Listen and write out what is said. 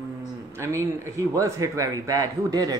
I mean, he was hit very bad. Who did it?